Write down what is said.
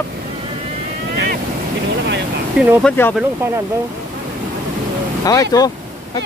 พี่หนูเพิ่นจะเอาไปลงฝั่งนั้นเบิ่ง เอาไอ้โจ